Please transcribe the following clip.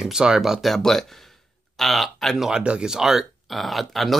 Sorry about that, but I know I dug his art. I know.